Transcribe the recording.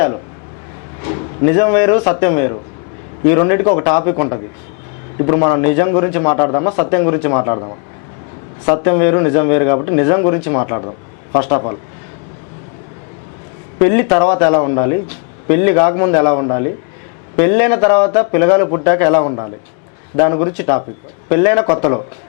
నిజం వేరు, సత్యం వేరు. ఈ రెండింటికి ఒక టాపిక్ ఉంటుంది. ఇప్పుడు మనం నిజం గురించి మాట్లాడదామా, సత్యం గురించి మాట్లాడదామా? సత్యం వేరు, నిజం వేరు కాబట్టి నిజం గురించి మాట్లాడదాం. First of all పెళ్ళి తర్వాత ఎలా ఉండాలి, పెళ్ళి కాకముందు ఎలా ఉండాలి, పెళ్ళైన తర్వాత పిల్లగాలు పుట్టాక ఎలా ఉండాలి, దాని గురించి టాపిక్. పెళ్ళైన కొత్తలో.